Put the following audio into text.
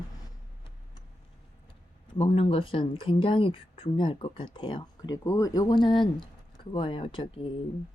먹는 것은 굉장히 중요할 것 같아요. 그리고 요거는 그거예요. 저기.